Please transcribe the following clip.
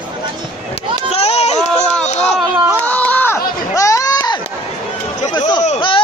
Bola, bola! Aê! Professor!